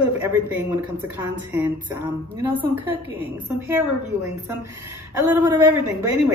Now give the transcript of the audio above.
Of everything when it comes to content, you know, some cooking, some hair reviewing, a little bit of everything. But anyway,